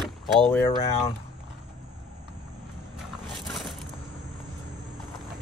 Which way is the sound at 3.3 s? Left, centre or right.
Centre.